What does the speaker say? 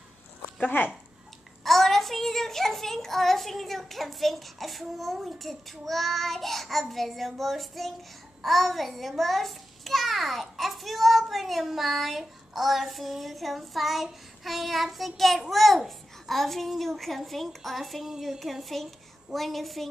Go ahead. All the things you can think, all the things you can think. If you want to try a visible thing, a visible sky. If you open your mind, all the things you can find, I have to get loose. All the things you can think, all the things you can think. When you think.